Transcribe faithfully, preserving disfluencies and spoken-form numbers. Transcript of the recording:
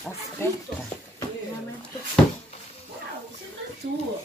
Aspetta. Wow, sembra il tuo.